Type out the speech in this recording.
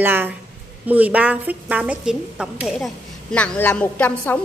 Là 13,3 m9 tổng thể đây. Nặng là 160.